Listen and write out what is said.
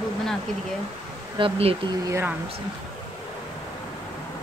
दूध बना के दिया है और अब लेटी हुई है आराम से।